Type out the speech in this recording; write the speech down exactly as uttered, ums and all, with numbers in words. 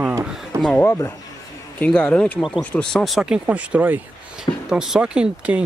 Uma obra, quem garante uma construção, só quem constrói. Então só quem, quem